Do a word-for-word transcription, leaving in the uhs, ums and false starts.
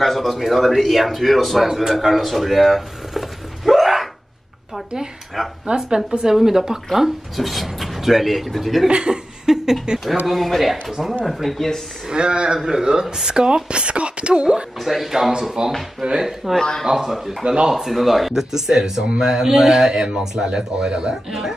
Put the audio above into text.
Er såpass mye nå. Det blir én tur, og så henter vi nøkkelen, og så blir det Party. Ja. Nå er jeg spent på å se hvor mye du har pakka. Så du er lekebutikk, eller? Ja, du har nummerert og sånn, da. Flinkis. Ja, jeg prøver det. Skap, skap to. Hvis jeg ikke har med sofaen, eller? Nei. Ja, takk Gud. Den har hatt sine dager. Dette ser ut som en eh, enmannsleilighet allerede. Ja.